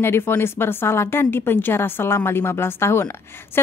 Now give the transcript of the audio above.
Divonis bersalah dan dipenjara selama 15 tahun.